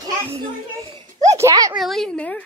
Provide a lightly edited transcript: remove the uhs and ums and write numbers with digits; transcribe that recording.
Cat still in here? Is the cat really in there?